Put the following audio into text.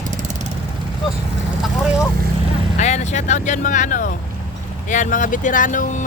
Sus, ang takore oh. Ayan, shout out dyan mga ano. Oh. Ayan, mga veteranong.